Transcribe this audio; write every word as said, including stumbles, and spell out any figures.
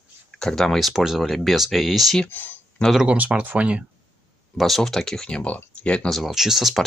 Когда мы использовали без A A C на другом смартфоне, басов таких не было. Я это называл чисто спортивным.